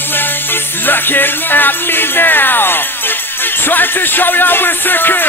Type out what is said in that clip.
Looking at me now. Time to show you how we're so good.